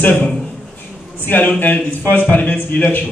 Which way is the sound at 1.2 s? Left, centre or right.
Left.